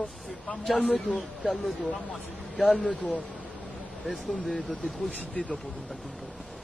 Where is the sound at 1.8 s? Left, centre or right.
Left.